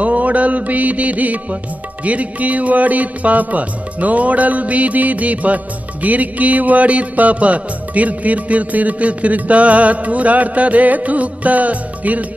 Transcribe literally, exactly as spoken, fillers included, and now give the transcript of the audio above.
Nodal ಬೀದಿ ದೀಪ ಗಿರ್ಕಿ ಒಡಿದ್ ಪಾಪ, nodal ಬೀದಿ ದೀಪ ಗಿರ್ಕಿ ಒಡಿದ್ ಪಾಪ, ತಿರ್ ತಿರ್ ತಿರ್ ತಿರ್ ತಿರ್ ತಿರ್ಗ್ತಾ ತೂರಾಡ್ತದೆ ತೂಗ್ತಾ ತಿರ್.